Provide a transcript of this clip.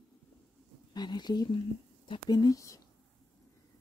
Meine Lieben, da bin ich.